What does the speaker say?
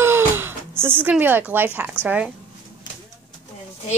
So this is gonna be like life hacks, right? And take.